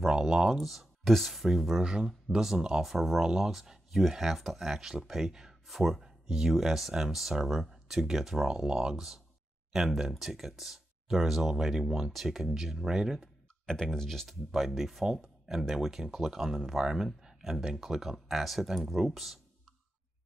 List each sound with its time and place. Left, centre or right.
0.0 s speech: centre
1.8 s speech: centre
13.7 s speech: centre
14.2 s speech: centre